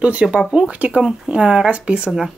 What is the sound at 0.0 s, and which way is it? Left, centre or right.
Speech, right.